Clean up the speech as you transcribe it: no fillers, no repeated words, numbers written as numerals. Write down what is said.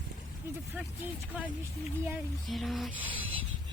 Bir de fırçayı çıkarmış bir yermiş. Eray.